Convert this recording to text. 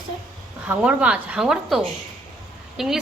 হাঙর মাছ, হাঙর তো ইংলিশ।